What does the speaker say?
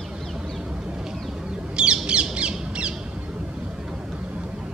(no speech)